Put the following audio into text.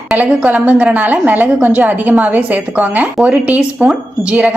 மிளகு குழம்புங்கிறனால மிளகு கொஞ்சம் அதிகமாகவே சேர்த்துக்கோங்க. 1 டீஸ்பூன் ஜீரகம்.